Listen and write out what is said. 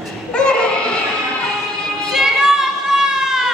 Сережа!